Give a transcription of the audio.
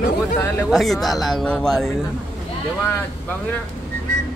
Le gusta, a él le gusta. Aquí está la goma, dice. Vamos a ir.